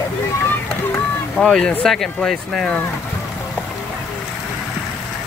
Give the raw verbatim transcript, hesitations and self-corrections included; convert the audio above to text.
Oh, he's in second place now.